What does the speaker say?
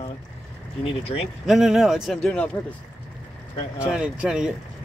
Do you need a drink? No. I'm doing it on purpose. Trying to get.